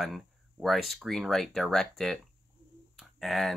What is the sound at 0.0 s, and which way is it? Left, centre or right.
Speech, centre.